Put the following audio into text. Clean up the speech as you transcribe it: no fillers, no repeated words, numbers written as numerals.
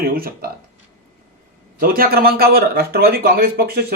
येऊ शकतात. चौथ्या क्रमांकावर राष्ट्रवादी काँग्रेस पक्ष.